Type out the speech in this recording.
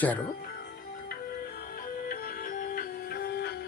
ఇచ్చారు.